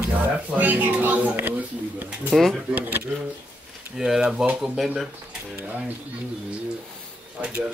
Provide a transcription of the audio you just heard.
That plugin is good. Yeah, that vocal bender. Yeah, I ain't using it yet. I got